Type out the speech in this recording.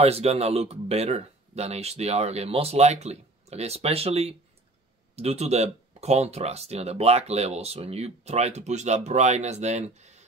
Is gonna look better than HDR, okay, most likely, okay, especially due to the contrast, you know, the black levels. When you try to push that brightness, then